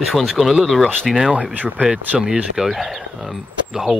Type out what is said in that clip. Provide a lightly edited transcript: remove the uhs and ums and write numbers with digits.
This one's gone a little rusty now. It was repaired some years ago. The whole